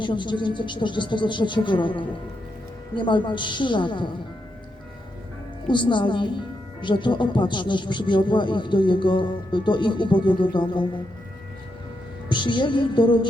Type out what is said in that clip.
1943 roku, niemal 3 lata, uznali, że to opatrzność przywiodła ich do ich ubogiego domu. Przyjęli do rodziny.